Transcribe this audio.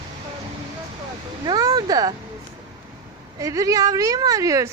Ne oldu? Öbür yavruyu mu arıyorsun?